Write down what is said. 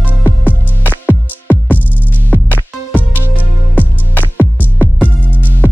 (no speech)